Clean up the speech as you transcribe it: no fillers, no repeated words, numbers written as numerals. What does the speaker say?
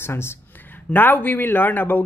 Now we will learn about